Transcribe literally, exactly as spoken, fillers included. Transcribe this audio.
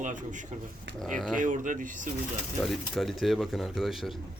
Allah'a çok şükür bak. Erkeği orada, dişisi burada. Kali- kaliteye bakın arkadaşlar.